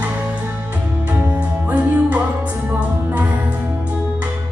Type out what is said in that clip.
When you walk to a man.